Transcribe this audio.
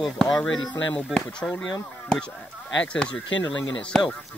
Of already flammable petroleum, which acts as your kindling in itself.